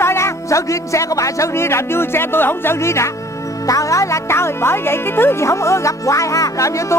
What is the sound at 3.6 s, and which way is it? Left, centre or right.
Speech, left.